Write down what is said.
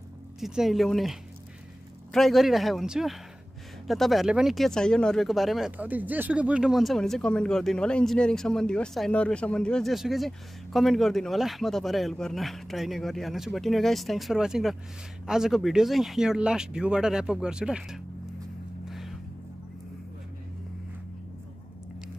चिज चाहिँ ल्याउने ट्राई गरिरहेको हुन्छु। र तपाईँहरूले पनि के चाहियो नर्वेको बारेमा यताउति जेसुकै बुझ्नु मन छ भने चाहिँ कमेन्ट गरिदिनु होला। इन्जिनियरिङ सम्बन्धी होस् चाहे नर्वे सम्बन्धी होस्, जेसुकै चाहिँ कमेन्ट गरिदिनु होला, म तपाईँहरूलाई हेल्प गर्न ट्राई नै गरिहाल्नेछु। But anyway guys, thanks for watching. र आजको भिडियो चाहिँ यो लास्ट भ्यूबाट ऱ्यापअप गर्छु ल।